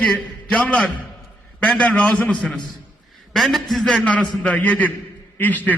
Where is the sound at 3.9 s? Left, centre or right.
Centre.